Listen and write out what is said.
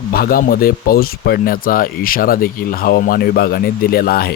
भागामध्ये पाऊस पडण्याचा इशारा देखील हवामान विभागाने दिलेला आहे.